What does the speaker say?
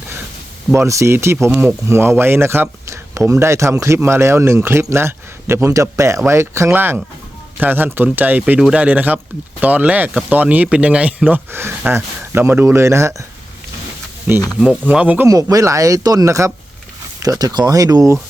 บอนสีที่ผมหมกหัวไว้นะครับ ผมได้ทำคลิปมาแล้ว1คลิปนะ เดี๋ยวผมจะแปะไว้ข้างล่าง ถ้าท่านสนใจไปดูได้เลยนะครับ ตอนแรกกับตอนนี้เป็นยังไงเนาะ เรามาดูเลยนะฮะ นี่หมกหัวผมก็หมกไว้หลายต้นนะครับ ก็จะขอให้ดู